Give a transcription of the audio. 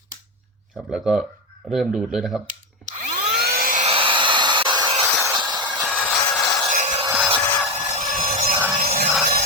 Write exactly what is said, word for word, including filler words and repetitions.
ครับแล้วก็เริ่มดูดเลยนะครับ